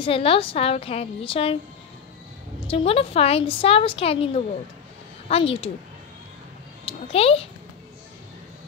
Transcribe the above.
I love sour candy, so I'm gonna find the sourest candy in the world on YouTube. Okay?